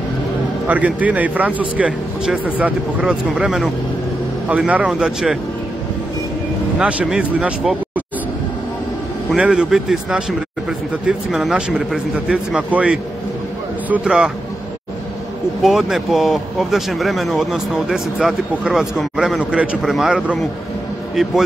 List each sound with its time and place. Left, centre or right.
0.7 s speech: centre
6.8 s speech: centre
9.3 s speech: centre
11.2 s speech: centre
14.0 s speech: centre
15.6 s speech: centre